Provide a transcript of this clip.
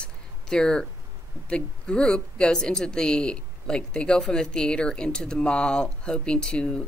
The group goes into they go from the theater into the mall, hoping to